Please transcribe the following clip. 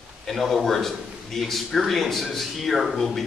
In other words, the experiences here will be